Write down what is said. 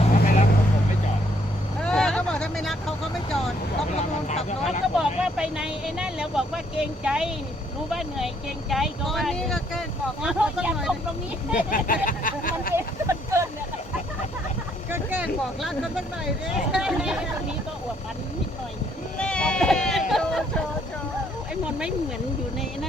ถ้าไม่รักผมผมไม่จอด เออเขาบอกถ้าไม่รักเขาเขาไม่จอดเขากำลังขับรถ เขาก็บอกว่าไปในไอ้นั่นแล้วบอกว่าเกรงใจ รู้ว่าเหนื่อยเกรงใจก็ว่า ตอนนี้ก็แกล้งบอกรักเขาสักหน่อย อย่าตกตรงนี้ มันเป็นต้นเกินเนี่ย ก็แกล้งบอกรักเขาสักหน่อยดิ ตรงนี้ก็อวบอันนิดหน่อย แม่โชว์โชว์โชว์ ไอ้มนไม่เหมือนอยู่ในนั่น